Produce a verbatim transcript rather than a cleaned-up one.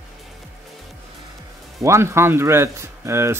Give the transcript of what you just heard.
one hundred.